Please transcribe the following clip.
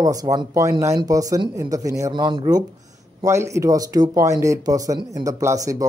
Was 1.9% in the finerenone group, while it was 2.8% in the placebo